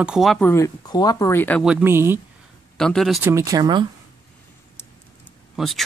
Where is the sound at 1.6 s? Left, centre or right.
Centre.